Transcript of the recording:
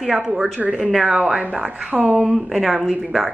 The apple orchard, and now I'm back home, and now I'm leaving back.